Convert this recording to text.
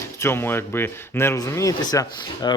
В цьому якби не розумієтеся.